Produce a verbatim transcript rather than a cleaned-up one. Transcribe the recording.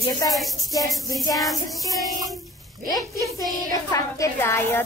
Your boat gently down the stream. If you see the crocodile.